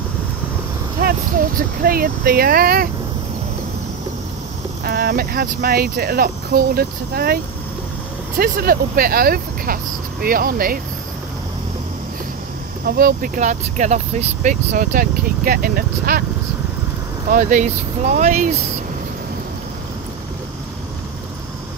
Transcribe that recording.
It has sort of cleared the air. It has made it a lot cooler today. It is a little bit overcast, to be honest. I will be glad to get off this bit so I don't keep getting attacked by these flies.